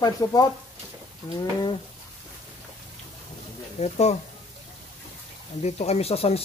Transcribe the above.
Five supot. Ito. Andito kami sa San